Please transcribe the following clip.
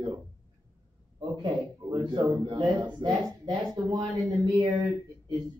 But Okay, well, so we take them down ourselves. that's the one in the mirror is.